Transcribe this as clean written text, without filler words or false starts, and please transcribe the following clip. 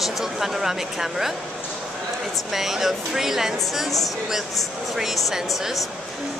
Digital panoramic camera. It's made of three lenses with three sensors.